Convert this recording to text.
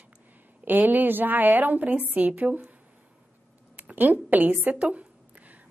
Ele já era um princípio implícito.